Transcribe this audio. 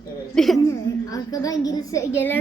Arkadan gelirse gelen.